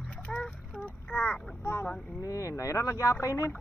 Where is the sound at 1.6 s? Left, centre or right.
Left.